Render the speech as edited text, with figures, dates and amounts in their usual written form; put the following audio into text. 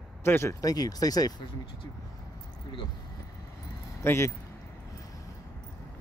Pleasure. Thank you. Stay safe. Pleasure to meet you too. Free to go. Thank you.